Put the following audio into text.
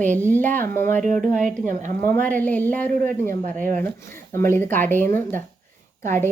എല്ലാ അമ്മമാരോടുമായിട്ട് ഞാൻ, അമ്മമാരല്ല എല്ലാവരോടുമായിട്ട് ഞാൻ പറയുവാണ്, നമ്മളിത് കടയിൽ നിന്ന്.